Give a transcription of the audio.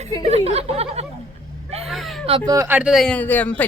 അപ്പോൾ അടുത്തതായി ഞങ്ങൾക്ക്.